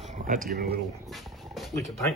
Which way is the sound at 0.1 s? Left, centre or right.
Right.